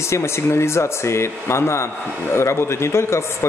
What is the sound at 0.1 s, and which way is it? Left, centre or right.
A man's voice, left.